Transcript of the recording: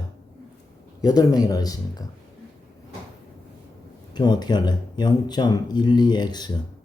8명이라고 했으니까. 그럼 어떻게 할래? 0.12x.